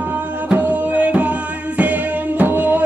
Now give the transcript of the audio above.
관세음보.